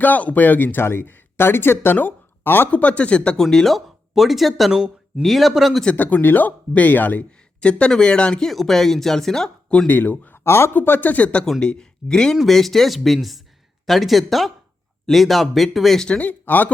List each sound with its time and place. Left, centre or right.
0.0 s speech: left
2.7 s speech: left
3.3 s speech: centre
4.7 s speech: centre
5.2 s speech: centre
5.8 s speech: left
8.4 s speech: centre
9.8 s speech: left
10.4 s speech: left
10.8 s speech: left; by 16.0 s centre
16.0 s speech: left